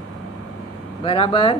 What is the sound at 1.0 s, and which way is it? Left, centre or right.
Speech, left.